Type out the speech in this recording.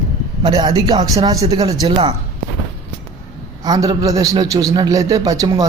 మరి అధిక అక్షరాస్యత గల జిల్లా ఆంధ్రప్రదేశ్లో చూసినట్లయితే పశ్చిమ.